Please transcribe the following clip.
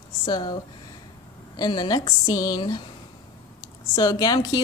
So in the next scene, so Gamkee